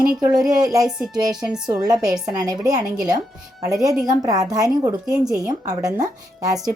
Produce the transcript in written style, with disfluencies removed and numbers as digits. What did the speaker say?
അങ്ങനെയൊക്കെയുള്ളൊരു life situations ഉള്ള പേഴ്സണാണ്. എവിടെയാണെങ്കിലും വളരെയധികം പ്രാധാന്യം കൊടുക്കുകയും ചെയ്യും. അവിടെ നിന്ന് ലാസ്റ്റ്.